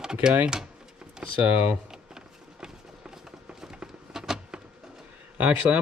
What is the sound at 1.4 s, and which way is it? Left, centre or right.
Speech, right.